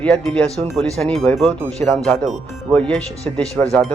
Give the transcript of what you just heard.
फिर्याद दिली असून पोलिसांनी वैभव तुळशीराम जाधव व यश सिद्धेश्वर जाधव.